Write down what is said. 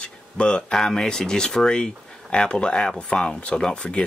But iMessage is free, Apple to Apple phone, so don't forget.